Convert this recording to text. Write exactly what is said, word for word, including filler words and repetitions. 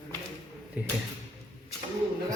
ठीक है।